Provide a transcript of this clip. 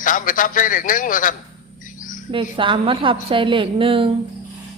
3ไปทับใส่เลข1ว่าซั่น เลข3มาทับใส่เลข1